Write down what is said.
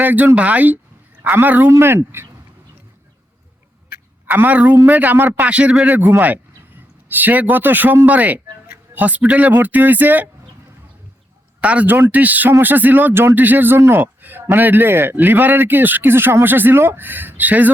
একজন ভাই, আমার রুমমেট আমার পাশের বেডে ঘুমায়। সে গত সোমবারে হসপিটালে ভর্তি হয়েছে। তার জন্ডিস সমস্যা ছিল, জন্ডিসের জন্য মানে লিভারের কিছু সমস্যা ছিল, সেই।